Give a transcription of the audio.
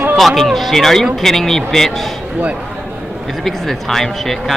Fucking shit, are you kidding me, bitch? What? Is it because of the time shit?